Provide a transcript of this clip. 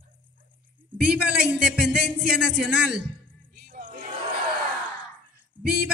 ¡Viva la independencia nacional! ¡Viva!